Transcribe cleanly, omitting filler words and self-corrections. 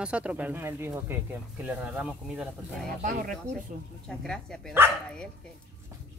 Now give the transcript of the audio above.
Nosotros, ¿verdad? Él dijo que le regalamos comida a las personas. Bajo recursos. Muchas gracias, pero para él que.